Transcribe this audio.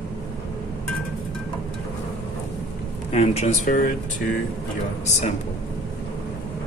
And transfer it to your sample.